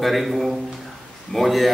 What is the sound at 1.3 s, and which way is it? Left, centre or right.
Speech, centre.